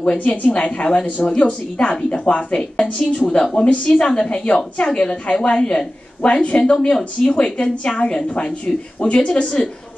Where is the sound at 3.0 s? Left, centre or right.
Centre.